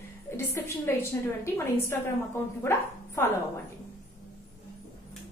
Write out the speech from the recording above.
డిస్క్రిప్షన్లో ఇచ్చినటువంటి మన ఇన్స్టాగ్రామ్ అకౌంట్ని కూడా ఫాలో అవ్వండి.